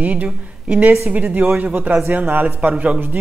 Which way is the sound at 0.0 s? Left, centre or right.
Right.